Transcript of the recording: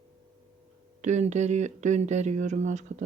Döndürüyorum arkadaşlar.